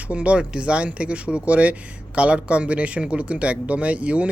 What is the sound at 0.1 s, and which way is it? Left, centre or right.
Speech, right.